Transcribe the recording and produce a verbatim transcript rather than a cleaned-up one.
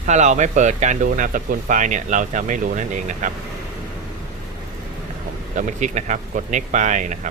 ถ้าเราไม่เปิดการดูนามสกุลไฟล์เนี่ยเราจะไม่รู้นั่นเองนะครับ ผมดับเบิลคลิกนะครับ กด next ไปนะครับ